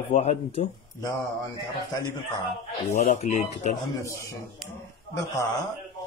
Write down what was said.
واحد أنتم؟ لا، أنا تعرفت عليه بالقاعه. وهذاك اللي قتل؟ هم نفس الشيء بالقاعه.